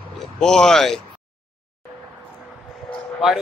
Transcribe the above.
Your boy. By the